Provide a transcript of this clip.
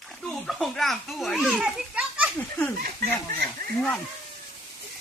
ดูตรงร่างตัว นั่น